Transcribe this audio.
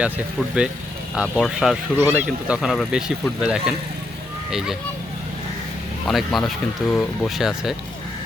আছে, ফুটবে। বর্ষার শুরু হলে কিন্তু তখন আরো বেশি ফুটবে। দেখেন এই যে অনেক মানুষ কিন্তু বসে আছে।